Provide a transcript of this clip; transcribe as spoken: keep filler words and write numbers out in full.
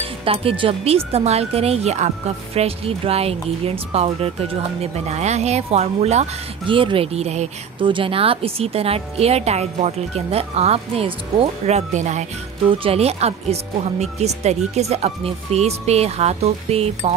ताकि जब भी इस्तेमाल करें ये आपका freshly dry ingredients powder का जो हमने बनाया है फार्मूला ये रेडी रहे। तो जनाब इसी तरह air tight bottle के अंदर आपने इसको रख देना है। तो चलें अब इसको हमने किस तरीके से अपने फेस पे, हाथों पे, पाँव।